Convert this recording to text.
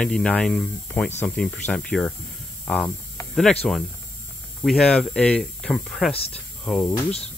99 point something percent pure. The next one, we have a compressed hose.